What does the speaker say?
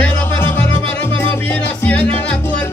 Pero, mira, cierra la puerta.